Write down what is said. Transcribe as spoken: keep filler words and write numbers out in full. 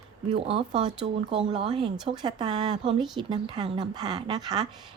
Wheel of Fortune กงล้อแห่งโชคชะตา พรหมลิขิตนำทางนำพานะคะ